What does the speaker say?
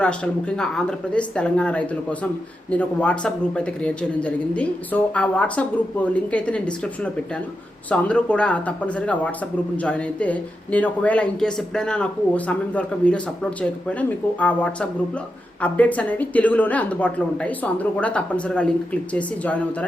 రాష్ట్రాలు, ముఖ్యంగా ఆంధ్రప్రదేశ్, తెలంగాణ రైతుల కోసం నేను ఒక వాట్సాప్ గ్రూప్ అయితే క్రియేట్ చేయడం జరిగింది. సో ఆ WhatsApp group link అయితే నేను డిస్క్రిప్షన్లో పెట్టాను. సో అందరూ కూడా తప్పనిసరిగా వాట్సాప్ గ్రూప్ని జాయిన్ అయితే నేను ఒకవేళ ఇన్ కేస్ ఎప్పుడైనా నాకు సమయం దొరక వీడియోస్ అప్లోడ్ చేయకపోయినా మీకు ఆ వాట్సాప్ గ్రూప్లో అప్డేట్స్ అనేవి తెలుగులోనే అందుబాటులో ఉంటాయి. సో అందరూ కూడా తప్పనిసరిగా లింక్ క్లిక్ చేసి జాయిన్ అవుతారని.